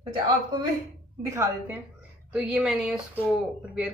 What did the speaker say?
अच्छा आपको भी दिखा देते हैं। तो ये मैंने उसको प्रिपेयर।